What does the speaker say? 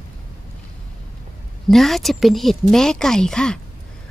น่าจะเป็นเห็ดแม่ไก่ค่ะ